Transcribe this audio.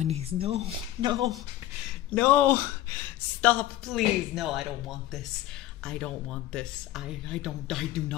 No, no, no. Stop, please. No, I don't want this. I don't want this. I do not.